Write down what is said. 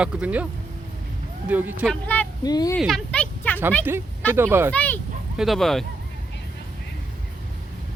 왔거든요. 근데 여기 저 ចាំផ្លែ 니 ចាំតិចចាំតិច 잠띠? 해다바이 해다바이.